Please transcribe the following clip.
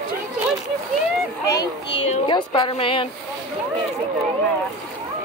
Thank you. Go, Spider-Man. Can't see through the mask.